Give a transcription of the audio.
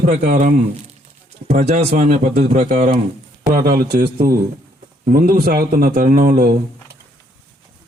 ప్రకారం, ప్రజాస్వామ్య పద్ధతి ప్రకారం పోరాటాలు చేస్తూ ముందుకు సాగుతున్న తరుణంలో.